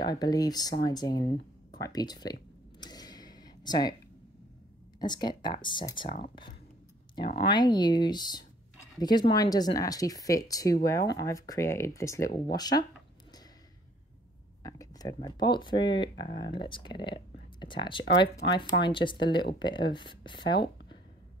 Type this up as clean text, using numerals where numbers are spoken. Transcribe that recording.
I believe, slides in quite beautifully. So let's get that set up. Now I use, because mine doesn't actually fit too well, I've created this little washer. I can thread my bolt through and let's get it attached. I find just a little bit of felt.